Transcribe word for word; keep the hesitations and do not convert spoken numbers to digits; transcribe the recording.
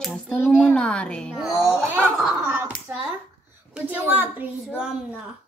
Această lumânare. Cu ce o aprinzi, doamna?